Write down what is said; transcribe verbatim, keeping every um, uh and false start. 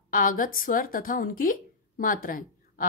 आगत स्वर तथा उनकी मात्राएं।